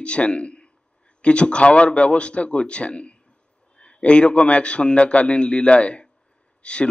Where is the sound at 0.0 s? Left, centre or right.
Left.